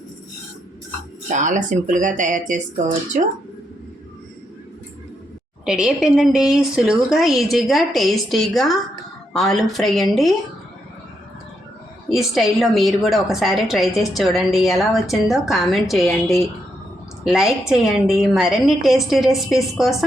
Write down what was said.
చాలా సింపుల్గా తయారు చేసుకోవచ్చు. రెడీ అయిపోయిందండి. సులువుగా, ఈజీగా, టేస్టీగా ఆలూ ఫ్రై అండి. ఈ స్టైల్లో మీరు కూడా ఒకసారి ట్రై చేసి చూడండి. ఎలా వచ్చిందో కామెంట్ చేయండి, లైక్ చేయండి. మరిన్ని టేస్టీ రెసిపీస్ కోసం.